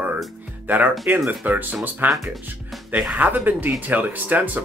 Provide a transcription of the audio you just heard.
That are in the third stimulus package. They haven't been detailed extensively.